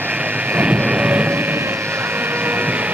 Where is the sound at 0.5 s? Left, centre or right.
Right.